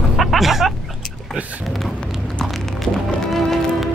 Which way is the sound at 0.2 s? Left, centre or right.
Centre.